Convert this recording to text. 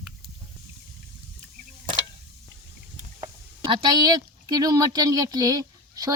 आता 1 किलो मटण घेतले.